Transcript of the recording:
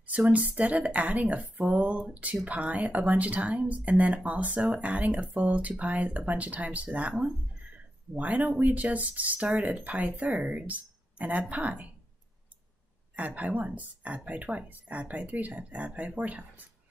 So instead of adding a full 2 pi a bunch of times and then also adding a full 2 pi a bunch of times to that one, why don't we just start at pi thirds and add pi? Add pi once, add pi twice, add pi three times, add pi four times.